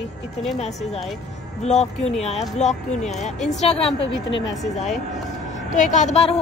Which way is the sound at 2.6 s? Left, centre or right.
Left.